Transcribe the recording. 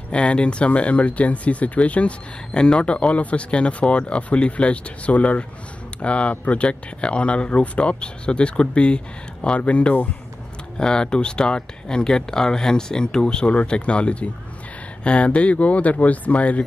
and in some emergency situations, and not all of us can afford a fully fledged solar project on our rooftops. So this could be our window to start and get our hands into solar technology. And there you go, that was my